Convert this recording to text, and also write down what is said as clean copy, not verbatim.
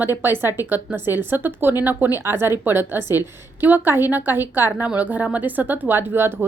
पैसा टिकत नसेल, सतत कोणी ना कोणी आजारी पडत असेल किंवा काही ना काही कारणामुळे घरामध्ये सतत वादविवाद होत.